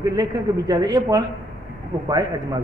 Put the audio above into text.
લેખકે બિચારે એ પણ ઉપાય અજમાવ્યો.